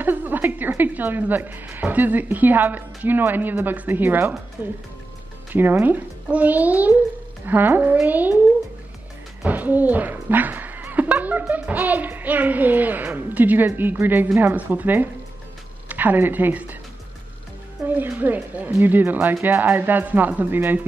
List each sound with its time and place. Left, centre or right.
0.0 s a woman's voice: right
9.5 s a woman's voice: right
17.8 s a woman's voice: right